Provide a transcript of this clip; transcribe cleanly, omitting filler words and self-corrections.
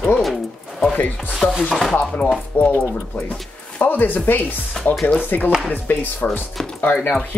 Oh, okay, stuff is just popping off all over the place. Oh, there's a base. Okay, let's take a look at his base first. All right, now